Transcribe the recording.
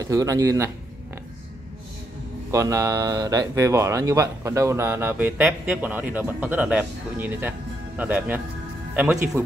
Thứ nó như này. Còn đấy, về vỏ nó như vậy, còn đâu là về tép tiếc của nó thì nó vẫn còn rất là đẹp, quý vị nhìn thấy xem, rất là đẹp nhá. Em mới chỉ phủi.